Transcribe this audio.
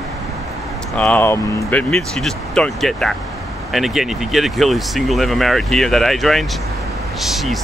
But Minsk, you just don't get that. And again, if you get a girl who's single, never married here at that age range, she's